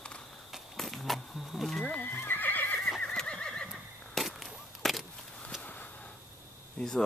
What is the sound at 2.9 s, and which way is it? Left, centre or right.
Neigh, centre.